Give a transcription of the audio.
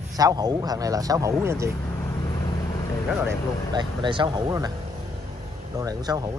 6 hũ, thằng này là 6 hũ nha anh chị. Đây rất là đẹp luôn. Đây bên đây 6 hũ luôn nè. Lô này cũng 6 hũ.